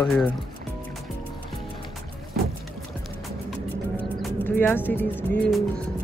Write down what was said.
Here. Do y'all see these views?